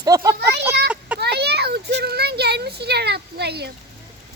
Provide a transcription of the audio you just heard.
Var ya uçurumdan gelmişler atlayıp.